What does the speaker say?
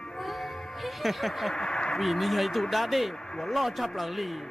Vim nws yog ib tug dab dej uas loj tshaj plaws li.